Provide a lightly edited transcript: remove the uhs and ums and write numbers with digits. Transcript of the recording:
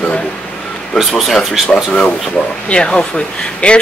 Available. But it's supposed to have 3 spots available tomorrow. Yeah, hopefully. Air.